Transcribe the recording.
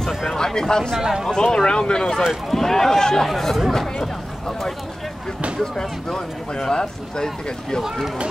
I mean, I was all around, then I was like, oh shit. I'm like, just past the building to get my glasses. I didn't think I'd be able to do it.